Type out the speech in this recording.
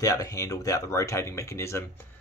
Without the handle, without the rotating mechanism.